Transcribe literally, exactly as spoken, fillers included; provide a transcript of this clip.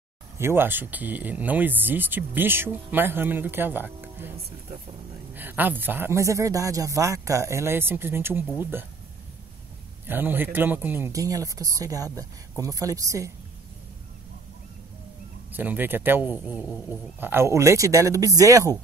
Eu acho que não existe bicho mais râmina do que a vaca. Nossa, ele tá falando ainda. A vaca, mas é verdade, a vaca, ela é simplesmente um Buda. Ela não reclama com ninguém, ela fica sossegada. Como eu falei pra você. Você não vê que até o, o, o, a, o leite dela é do bezerro.